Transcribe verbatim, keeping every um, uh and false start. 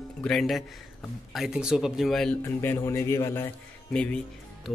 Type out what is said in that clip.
Grind है। अब I think so PUBG mobile unban होने भी वाला है मे बी। तो।